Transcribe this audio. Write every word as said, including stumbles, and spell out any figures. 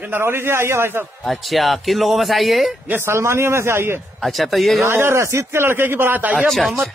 ये नरौली से आई है भाई साहब। अच्छा, किन लोगों में से आई है? ये सलमानिया में से आई है। अच्छा, तो ये जो राजा रशीद के लड़के की बारात आई है। अच्छा, मोहम्मद।